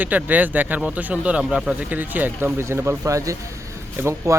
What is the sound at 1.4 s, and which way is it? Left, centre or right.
Speech, centre.